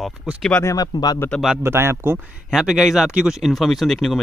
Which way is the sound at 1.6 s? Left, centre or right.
Right.